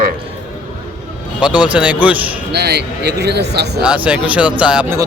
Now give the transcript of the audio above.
কত বলছেন? 21? না, 21,000। আচ্ছা, 21,000 চাই। আপনি কত?